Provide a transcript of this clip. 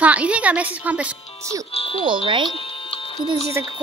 You think that Mrs. Pump is cute, cool, right? You think she's like a